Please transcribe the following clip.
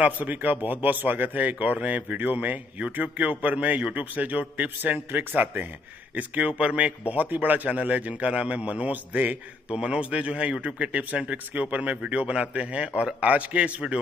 आप सभी का बहुत बहुत स्वागत है एक और नए वीडियो में। YouTube के ऊपर में YouTube से जो tips and tricks आते हैं, इसके ऊपर में एक बहुत ही बड़ा चैनल है जिनका नाम है मनोज दे। तो मनोज दे जो है YouTube के tips and tricks के ऊपर में वीडियो बनाते हैं और आज के इस वीडियो